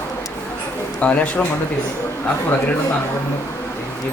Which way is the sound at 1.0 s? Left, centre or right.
Left.